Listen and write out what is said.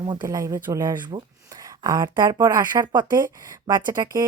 মধ্যে লাইভে চলে আসবো। আর তারপর আসার পথে বাচ্চাটাকে।